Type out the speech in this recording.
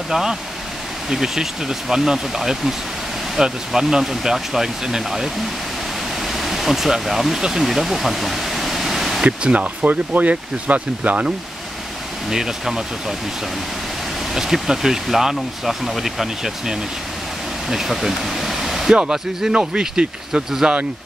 Da. Die Geschichte des Wanderns und Alpens, des Wanderns und Bergsteigens in den Alpen. Und zu erwerben ist das in jeder Buchhandlung. Gibt es ein Nachfolgeprojekt? Ist was in Planung? Nee, das kann man zurzeit nicht sagen. Es gibt natürlich Planungssachen, aber die kann ich jetzt hier nicht verkünden. Ja, was ist Ihnen noch wichtig sozusagen?